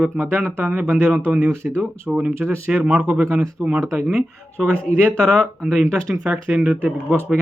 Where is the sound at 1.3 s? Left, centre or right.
Right.